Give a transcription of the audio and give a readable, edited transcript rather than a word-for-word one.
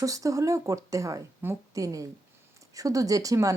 অসুস্থ হলেও করতে হয়, মুক্তি নেই। শুধু জেঠিমা।